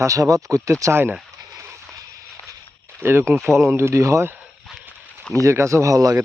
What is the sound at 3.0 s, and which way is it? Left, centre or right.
Speech, right.